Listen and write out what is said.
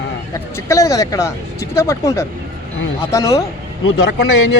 చిక్కలేదు కదా, ఎక్కడ చిక్కితే పట్టుకుంటారు అతను. నువ్వు దొరకకుండా ఏం?